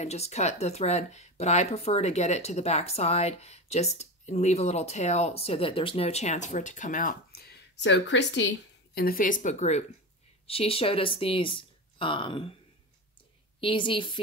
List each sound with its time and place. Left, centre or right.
0.0 s speech: left
13.6 s speech: left